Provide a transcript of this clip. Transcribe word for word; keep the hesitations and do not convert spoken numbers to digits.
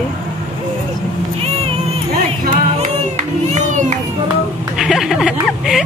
হ্যাঁ, খাও।